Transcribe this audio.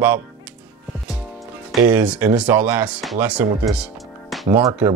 About is, and this is our last lesson with this marker.